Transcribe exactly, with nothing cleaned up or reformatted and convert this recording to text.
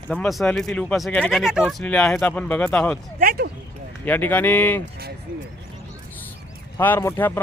धम्मसहलीतील उपासक या ठिकाणी पोहोचलेले आहेत. आपण बघत आहोत, या ठिकाणी फार मोठ्या.